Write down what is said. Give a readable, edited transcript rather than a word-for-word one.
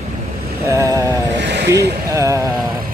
في.